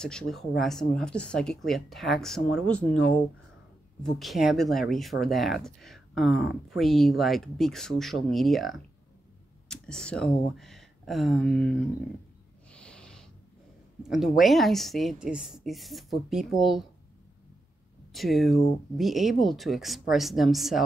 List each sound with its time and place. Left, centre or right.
0.0 s speech: centre
4.0 s speech: centre
12.7 s snort: centre
14.0 s speech: centre
18.1 s speech: centre